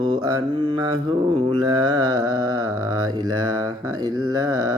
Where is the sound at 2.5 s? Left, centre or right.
Centre.